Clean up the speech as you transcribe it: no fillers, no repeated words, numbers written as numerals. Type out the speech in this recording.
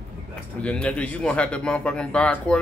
Then nigga, you gonna have to motherfucking buy a quarter.